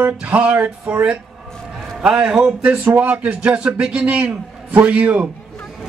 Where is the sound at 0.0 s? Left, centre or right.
Right.